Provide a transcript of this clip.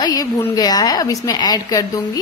ये भून गया है। अब इसमें ऐड कर दूंगी।